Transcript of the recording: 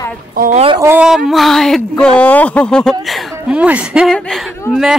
और ओ my God, मुझे मैं।